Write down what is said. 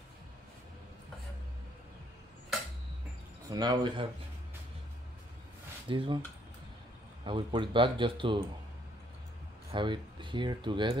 So now we have this one. I will put it back just to have it here together.